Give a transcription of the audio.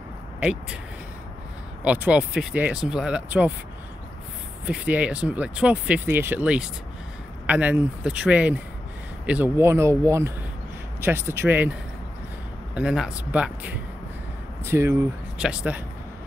8 or 12:58 or something like that, 12:58 or something, like 12:50ish at least. And then the train is a 101 Chester train, and then that's back to Chester.